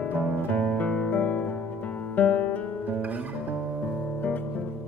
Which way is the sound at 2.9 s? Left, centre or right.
Right.